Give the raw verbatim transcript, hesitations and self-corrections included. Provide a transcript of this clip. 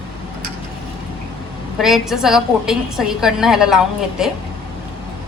ब्रेडचं सगळं कोटिंग सगळीकडनं ह्याला लावून घेते.